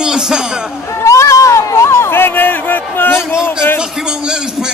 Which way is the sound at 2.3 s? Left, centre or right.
Left.